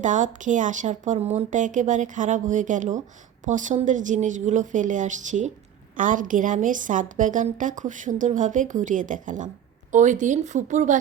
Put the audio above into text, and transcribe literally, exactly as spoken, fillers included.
দাওয়াত খেয়ে আসার পর মনটা একেবারে খারাপ হয়ে গেল, পছন্দের জিনিসগুলো ফেলে আসছি। আর গ্রামের ছাদ বাগানটা খুব সুন্দরভাবে ঘুরিয়ে দেখালাম। ওই দিন ফুপুর।